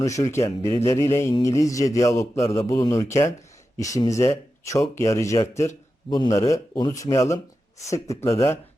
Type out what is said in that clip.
Konuşurken, birileriyle İngilizce diyaloglarda bulunurken işimize çok yarayacaktır. Bunları unutmayalım. Sıklıkla da